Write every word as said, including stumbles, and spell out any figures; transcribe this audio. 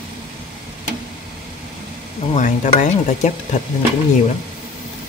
Ở ngoài người ta bán, người ta chất thịt nên cũng nhiều lắm.